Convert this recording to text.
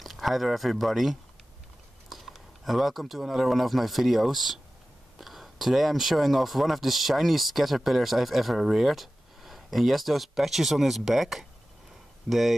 Hi there everybody, and welcome to another one of my videos. Today I'm showing off one of the shiniest caterpillars I've ever reared. And yes, those patches on his back, they